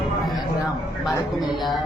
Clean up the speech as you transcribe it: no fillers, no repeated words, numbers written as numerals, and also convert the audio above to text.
গ্রাম, বাড়ি কুমিল্লা।